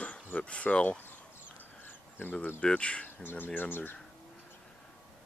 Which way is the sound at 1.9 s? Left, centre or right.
Left.